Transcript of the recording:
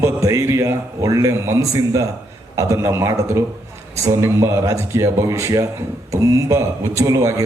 ಧೈರ್ಯ, ಒಳ್ಳೆ ಮನಸ್ಸಿಂದ ಅದನ್ನು ಮಾಡಿದ್ರು. ಸೊ ನಿಮ್ಮ ರಾಜಕೀಯ ಭವಿಷ್ಯ ತುಂಬ ಉಜ್ವಲವಾಗಿ.